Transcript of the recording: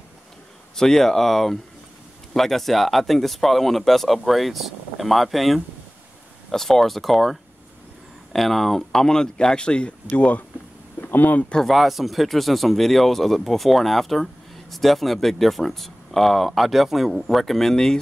So yeah, like I said, I think this is probably one of the best upgrades in my opinion, as far as the car. And I'm gonna actually do a, I'm gonna provide some pictures and some videos of the before and after. It's definitely a big difference. I definitely recommend these.